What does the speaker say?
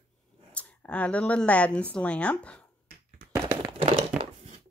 A little Aladdin's lamp.